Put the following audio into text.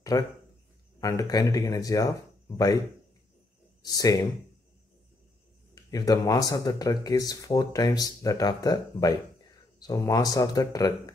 Truck and kinetic energy of bike same if the mass of the truck is 4 times that of the bike. So mass of the truck.